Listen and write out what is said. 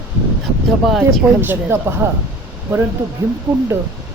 धबधबा ते पॉईंटसुद्धा पहा, परंतु भीमकुंड.